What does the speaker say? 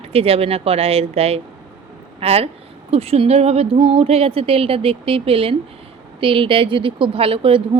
আটকে যাবে না কড়াইয়ের গায়ে। আর খুব সুন্দরভাবে ধোঁয়া উঠে গেছে তেলটা, দেখতেই পেলেন। তেলটায় যদি খুব ভালো করে ধোঁয়া।